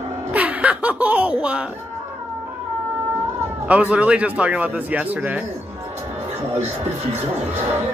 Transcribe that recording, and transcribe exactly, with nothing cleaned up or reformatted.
Ow! I was literally just talking about this yesterday. Because if you don't.